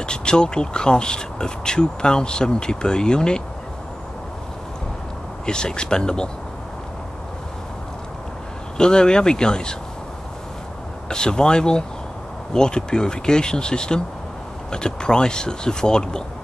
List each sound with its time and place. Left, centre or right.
0.0 s speech: left
5.4 s speech: centre
8.7 s speech: centre
11.1 s speech: centre